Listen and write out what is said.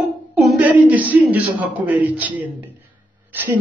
Umbera igisingizo nkakubera ikindi.